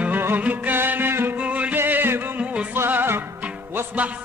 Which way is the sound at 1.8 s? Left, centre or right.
Right.